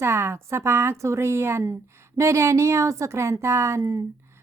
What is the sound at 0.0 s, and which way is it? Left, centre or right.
A woman's voice, right.